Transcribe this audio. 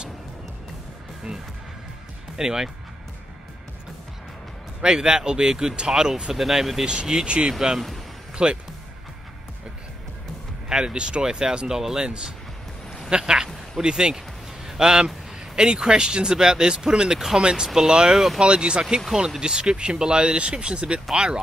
Anyway, maybe that will be a good title for the name of this YouTube clip. Like, how to destroy a $1,000 lens. What do you think? Any questions about this, put them in the comments below. Apologies, I keep calling it the description below. The description's a bit.